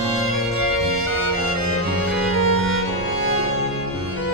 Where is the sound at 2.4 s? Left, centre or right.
Left.